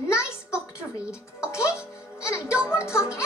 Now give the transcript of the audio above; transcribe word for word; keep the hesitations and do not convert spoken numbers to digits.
Nice book to read, okay? And I don't want to talk.